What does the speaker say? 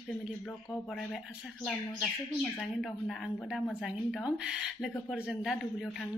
Family ब्लगआव बरायबाय। आसा खालामो गासैबो मोजाङैनो दं होनना। आंबो दा मोजाङैनो दं। लोगोफोरजों दा दुब्लियाव थांनो।